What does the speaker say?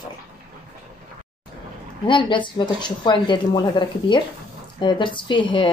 هنا البنات كما كتشوفوا عندي هذا ال moule هذا كبير، درت فيه.